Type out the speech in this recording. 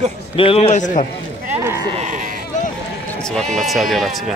بيع له الله يسخر. تبارك الله تساودي راه تباع.